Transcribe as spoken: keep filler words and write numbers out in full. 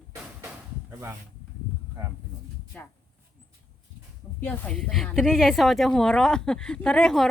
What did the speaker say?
ระวัง ข้ามถนน จ้ะ น้องเปรี้ยวใส่อยู่ตั้งนาน ทีนี้ยายซอจะหัวเราะ ตอนแรกหัว